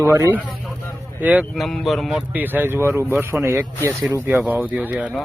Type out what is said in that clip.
વાળી એક નંબર મોટી સાઈઝ વાળું 281 રૂપિયા ભાવ થયો છે આનો.